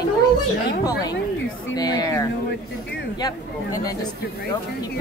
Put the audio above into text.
Keep pulling. You seem There. Like you know what to do. Yep. And then just keep.